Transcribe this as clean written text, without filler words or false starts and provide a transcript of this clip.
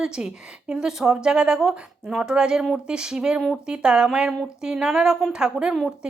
বলছি, কিন্তু সব জায়গায় দেখো নটরাজের মূর্তি, শিবের মূর্তি, তারা মায়ের মূর্তি, নানা রকম ঠাকুরের মূর্তি।